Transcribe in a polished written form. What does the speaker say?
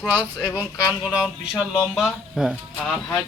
Cross এবং কানগুলো বিশাল লম্বা। হ্যাঁ। আর হাইট।